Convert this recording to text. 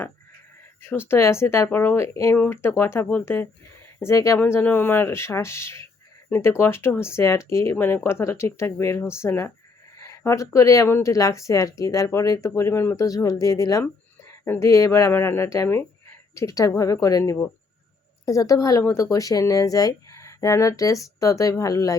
সুস্থই আছি, তারপরেও এই মুহূর্তে কথা বলতে যে কেমন যেন আমার শ্বাস নিতে কষ্ট হচ্ছে আর কি, মানে কথাটা ঠিকঠাক বের হচ্ছে না, হঠাৎ করে এমনটি লাগছে আর কি। তারপরে তো পরিমাণ মতো ঝোল দিয়ে দিলাম, দিয়ে এবার আমার রান্নাটা আমি ঠিকঠাকভাবে করে নিব। যত ভালো মতো কষিয়ে নেওয়া যায় রান্নার টেস্ট ততই ভালো লাগে।